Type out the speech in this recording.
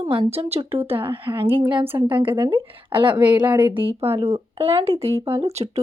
మంచం చుట్టూతా hanging lamps అంటాం కదండీ! అలా వేలాడే దీపాలు, అలాంటి దీపాలు చుట్టూ.